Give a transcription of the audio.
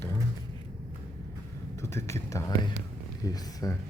Да. Тут і Китай, і все.